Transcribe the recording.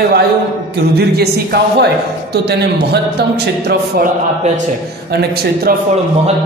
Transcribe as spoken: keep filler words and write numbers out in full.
વાયુ રુધિર કેશિકાઓ હોય તો તેને મહત્તમ ક્ષેત્રફળ આપે છે અને ક્ષેત્રફળ મહત્તમ.